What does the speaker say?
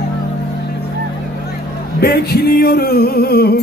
Bekliyorum.